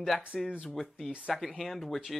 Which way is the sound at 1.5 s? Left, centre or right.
Centre.